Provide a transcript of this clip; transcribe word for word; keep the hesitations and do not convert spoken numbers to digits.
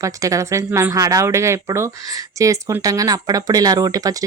పచ్చడి కదా ఫ్రెండ్స్. మనం హడావుడిగా ఎప్పుడో చేసుకుంటాం కానీ అప్పుడప్పుడు ఇలా రోటి పచ్చడి.